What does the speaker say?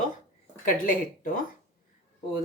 ಕಡಲೆ ಹಿಟ್ಟು.